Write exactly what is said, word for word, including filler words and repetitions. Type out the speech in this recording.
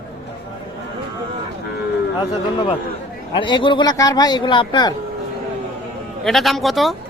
আচ্ছা, ধন্যবাদ। আর এগুলোগুলো কার ভাই? এগুলো আপনার? এটা দাম কত?